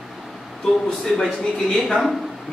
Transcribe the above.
तो उससे बचने के लिए हम।